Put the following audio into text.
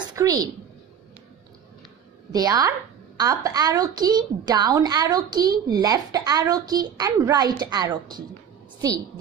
Screen. They are up arrow key, down arrow key, left arrow key and right arrow key. See,